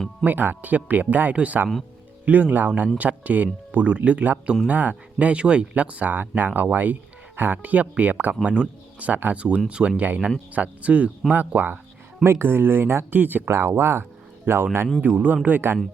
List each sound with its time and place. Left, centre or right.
0.3 s speech: right
12.2 s speech: right
13.5 s speech: right
15.0 s speech: right